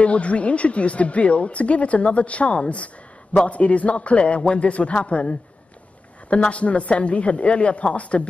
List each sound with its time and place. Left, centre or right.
0.0 s speech: left
6.3 s speech: left